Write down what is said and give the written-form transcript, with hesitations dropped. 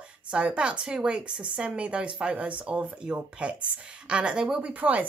So about 2 weeks to send me those photos of your pets, and there will be prizes.